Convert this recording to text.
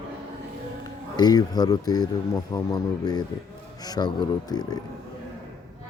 এই ভারতের মহামানবের সাগর তীরে।